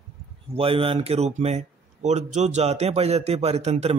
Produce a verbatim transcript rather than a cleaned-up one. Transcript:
वायुयान के रूप में। और जो जातियाँ पाई जाती है पारितंत्र में।